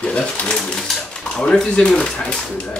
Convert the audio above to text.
Yeah, that's real good stuff. I wonder if this is even going to taste good, eh?